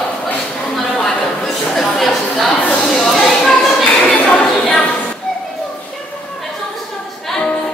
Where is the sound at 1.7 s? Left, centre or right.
Centre.